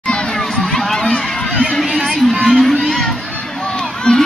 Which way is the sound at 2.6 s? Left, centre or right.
Centre.